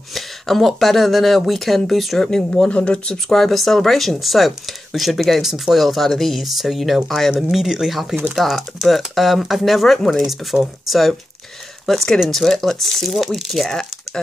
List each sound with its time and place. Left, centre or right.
0.1 s speech: centre
2.2 s speech: centre
3.3 s speech: centre
7.4 s speech: centre
10.2 s speech: centre